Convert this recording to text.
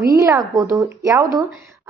Wheel ಆಗ್ಬೋದು, ಯಾವುದು.